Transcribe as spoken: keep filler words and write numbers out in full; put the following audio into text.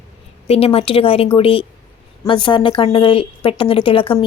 പിന്നെ മറ്റൊരു കാര്യം കൂടി. മധുസാറിന്റെ കണ്ണുകളിൽ പെട്ടെന്നൊരു തിളക്കം.